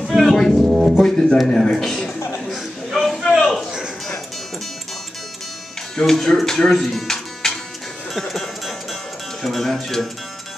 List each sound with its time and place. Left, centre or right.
0.0 s music: centre
0.6 s speech: centre
0.9 s a man's voice: centre
2.5 s a sound: centre
5.9 s a man's voice: centre
9.4 s a man's voice: centre